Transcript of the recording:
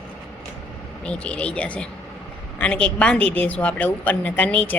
નીચે રહી જશે. આને કંઈક બાંધી દઈશું આપણે ઉપર ને કાં નીચે.